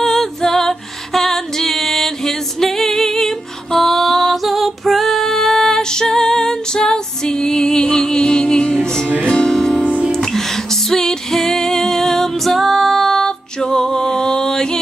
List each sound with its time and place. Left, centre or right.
0.0 s music: centre; by 9.5 s left
9.5 s music: centre
12.5 s female singing: centre
13.7 s music: centre